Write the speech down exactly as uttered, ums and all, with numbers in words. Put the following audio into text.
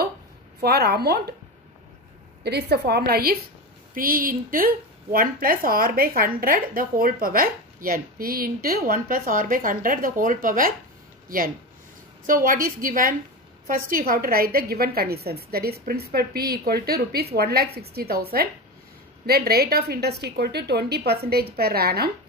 For amount, that is the formula is P into one plus R by hundred the whole power n. P into one plus R by hundred the whole power n. So what is given? First you have to write the given conditions. That is principal P equal to rupees one lakh sixty thousand. Then rate of interest equal to twenty percentage per annum.